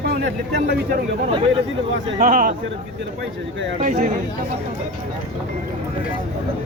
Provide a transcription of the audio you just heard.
पाहुणे असले त्यांना विचारून घ्या बरोबर. बैल दिले वासायचे, शरद किती पैशाची काय अडचण नाही.